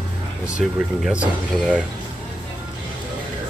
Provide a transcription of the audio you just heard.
Let's see if we can get something today.